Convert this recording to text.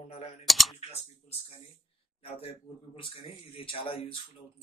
ఉండాలి అని middle class peoples కానీ లేకపోతే పూర్ పీపుల్స్ కానీ ఇది చాలా యూస్ఫుల్ అవుతుంది.